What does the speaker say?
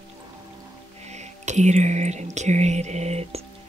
Catered and curated.